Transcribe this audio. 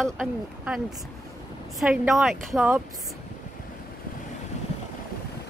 And say nightclubs.